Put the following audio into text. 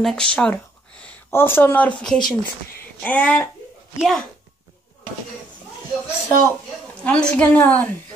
Next shout out. Also notifications. And yeah. So I'm just gonna.